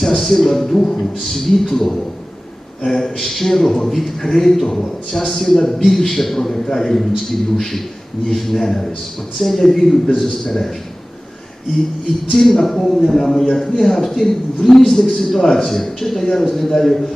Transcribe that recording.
Ця сила духу світлого, щирого, відкритого, ця сила більше проникає в людські душі, ніж ненависть. Оце я вірю беззастережно. І цим наповнена моя книга, втім, в різних ситуаціях. Чи то я розглядаю